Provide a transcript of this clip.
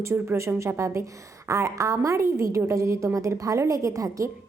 প্রচুর প্রশংসা পাবে। আর আমার এই ভিডিওটা যদি তোমাদের ভালো লেগে থাকে।